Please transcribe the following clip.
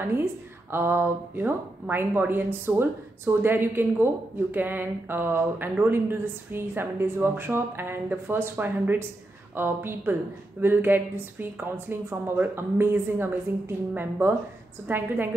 Is mind, body and soul. So there you can go, you can enroll into this free 7 days workshop, and the first 500 people will get this free counseling from our amazing, amazing team member. So thank you, thank you.